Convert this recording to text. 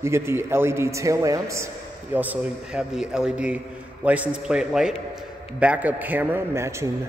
You get the LED tail lamps. You also have the LED license plate light, backup camera matching